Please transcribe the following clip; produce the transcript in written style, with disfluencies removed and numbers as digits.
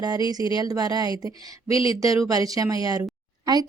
Serial ద్వారా అయితే వీళ్ళిద్దరూ పరిచయం అయ్యారు. అయితే.